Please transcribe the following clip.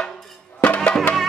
(no speech)